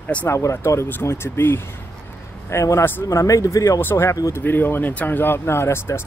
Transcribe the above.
That's not what I thought it was going to be. And when I made the video, I was so happy with the video, and then turns out, nah, that's